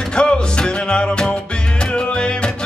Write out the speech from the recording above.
Coast in an automobile, aiming.